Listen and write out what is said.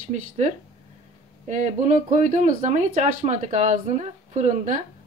Pişmiştir. Bunu koyduğumuz zaman hiç açmadık ağzını fırında.